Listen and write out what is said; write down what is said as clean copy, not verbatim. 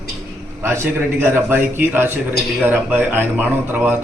రాజశేఖర రెడ్డి గారి అబ్బాయికి, రాజశేఖర రెడ్డి గారి అబ్బాయి ఆయన మరణం తర్వాత.